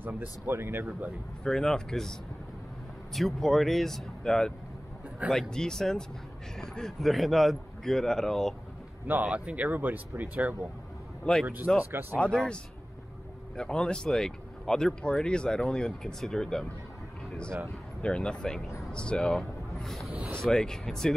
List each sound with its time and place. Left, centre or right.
0.0 s speech: right
1.4 s speech: centre
9.0 s speech: right
11.3 s speech: centre
11.9 s speech: right
12.2 s speech: centre
13.6 s speech: centre
18.0 s speech: centre
19.7 s a sound: centre
20.3 s speech: centre